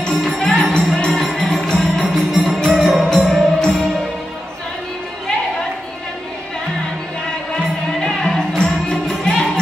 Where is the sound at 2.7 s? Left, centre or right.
Centre.